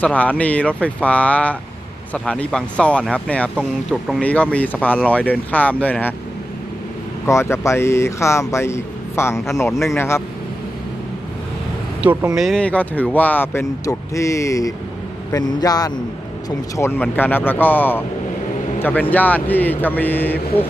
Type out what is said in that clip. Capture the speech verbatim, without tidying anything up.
สถานีรถไฟฟ้า สถานีบางซ่อนนะครับเนี่ยครับตรงจุดตรงนี้ก็มีสะพานลอยเดินข้ามด้วยนะฮะ ก็จะไปข้ามไปอีกฝั่งถนนหนึ่งนะครับ จุดตรงนี้นี่ก็ถือว่าเป็นจุดที่ เป็นย่านชุมชนเหมือนกันนะครับ แล้วก็ จะเป็นย่านที่จะมีผู้